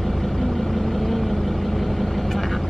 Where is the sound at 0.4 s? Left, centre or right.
Centre.